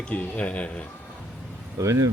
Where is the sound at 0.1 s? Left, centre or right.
Left.